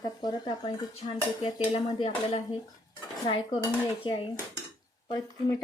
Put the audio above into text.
आता परत आपण इथे छानपैकी या तेलामध्ये आपल्याला हे फ्राय करून घ्यायचे आहे. परत तुम्ही.